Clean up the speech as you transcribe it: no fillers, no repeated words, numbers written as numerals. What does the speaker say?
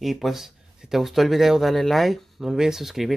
Y pues, si te gustó el video, dale like, no olvides suscribirte.